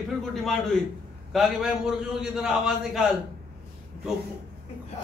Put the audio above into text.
फिर कोई डिमांड हुई, कहा कि भाई मुर्गियों की तरह आवाज़ निकाल, तो।